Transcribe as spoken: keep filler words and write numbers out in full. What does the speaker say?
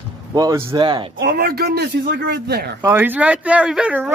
What was that? Oh my goodness, he's like right there. Oh, he's right there. We better run.